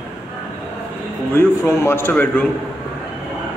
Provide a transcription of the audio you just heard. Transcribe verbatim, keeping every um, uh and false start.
View from master bedroom.